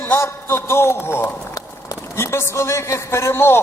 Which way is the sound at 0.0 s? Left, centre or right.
Left.